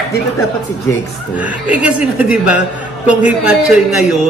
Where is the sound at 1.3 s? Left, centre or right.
Centre.